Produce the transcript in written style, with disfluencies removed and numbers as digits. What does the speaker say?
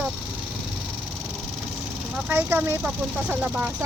Sumakay kami papunta sa labasan.